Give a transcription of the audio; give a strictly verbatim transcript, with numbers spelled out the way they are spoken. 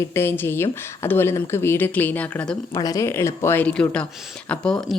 കിട്ടുകയും ചെയ്യും. അതുപോലെ നമുക്ക് വീട് ക്ലീൻ ആക്കണതും വളരെ എളുപ്പമായിരിക്കും കേട്ടോ. അപ്പോൾ.